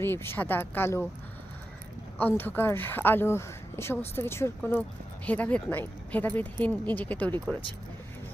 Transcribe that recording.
গরিব, সাদা, কালো, অন্ধকার, আলো, এ সমস্ত কিছুর কোনো ভেদাভেদ নাই, ভেদাভেদহীন নিজেকে তৈরি করেছে।